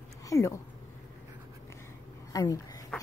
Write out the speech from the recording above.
Hello. I mean,